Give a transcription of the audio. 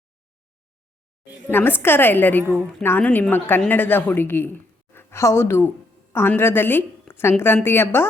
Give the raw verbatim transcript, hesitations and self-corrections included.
ನಮಸ್ಕಾರ ಎಲ್ಲರಿಗೂ, ನಾನು ನಿಮ್ಮ ಕನ್ನಡದ ಹುಡುಗಿ. ಹೌದು, ಆಂಧ್ರದಲ್ಲಿ ಸಂಕ್ರಾಂತಿ ಹಬ್ಬ.